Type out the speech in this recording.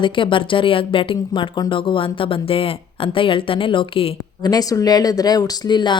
ಅದಕ್ಕೆ ಭರ್ಜರಿಯಾಗಿ ಬ್ಯಾಟಿಂಗ್ ಮಾಡ್ಕೊಂಡು ಹೋಗುವ ಅಂತ ಬಂದೆ ಅಂತ ಹೇಳ್ತಾನೆ ಲೋಕಿ. ಮಗನೇ, ಸುಳ್ಳು ಹೇಳಿದ್ರೆ ಹುಟ್ಸ್ಲಿಲ್ಲ.